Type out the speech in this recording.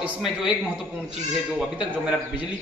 इसमें जो एक महत्वपूर्ण चीज़ है, जो अभी तक जो मेरा बिजली।